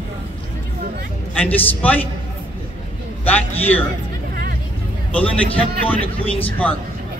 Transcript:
And despite that year, Belinda kept going to Queen's Park.